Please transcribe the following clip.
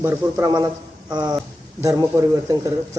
भरपूर प्रमाणात धर्मपरिवर्तन करत.